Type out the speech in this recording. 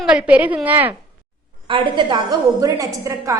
பெருகுங்க. அடுத்ததாக ஒவ்வொரு நட்சத்திரக்காரர்களுக்கும்.